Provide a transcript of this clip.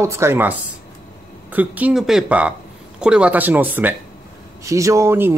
を使います。クッキングペーパー、これ私のおすすめ。非常に